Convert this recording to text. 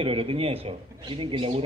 Lo tenía eso. Tienen que laburar.